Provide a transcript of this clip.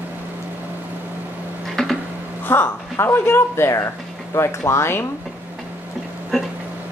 Huh, how do I get up there? Do I climb?